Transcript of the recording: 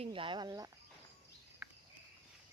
วิ่งหลายวันละ